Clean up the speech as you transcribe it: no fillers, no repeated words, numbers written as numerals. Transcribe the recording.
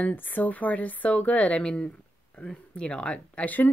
And so far it is so good. I mean, you know, I shouldn't